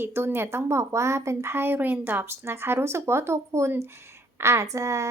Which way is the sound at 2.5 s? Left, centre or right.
Right.